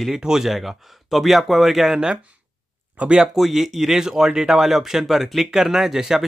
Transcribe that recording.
Delete हो जाएगा। तो अभी आपको अगर क्या करना है, अभी आपको ये erase all data वाले ऑप्शन पर क्लिक करना है। जैसे आप